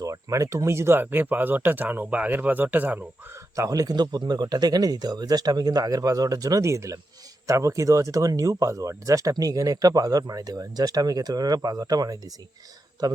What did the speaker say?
মানে তুমি যদি আগের পাসওয়ার্ডটা জানো বা আগের পাসওয়ার্ডটা জানো, তাহলে কিন্তু প্রথমের ঘরটাতে এখানে দিতে হবে। জাস্ট আমি কিন্তু আগের পাসওয়ার্ডের জন্য দিয়ে দিলাম। তারপর কী দেওয়া আছে তখন new password. Just আপনি এখানে একটা পাসওয়ার্ড বানাইতে পারেন। জাস্ট আমি এখানে একটা পাসওয়ার্ডটা বানিয়ে দিয়েছি। তো আমি।